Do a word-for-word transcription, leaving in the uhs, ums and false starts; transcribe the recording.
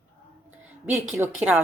Bir kilo kiraz.